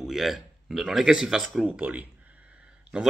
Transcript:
Non è che si fa scrupoli. Non